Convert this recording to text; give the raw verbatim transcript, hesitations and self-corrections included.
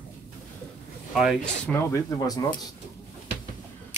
I smelled it, it was not.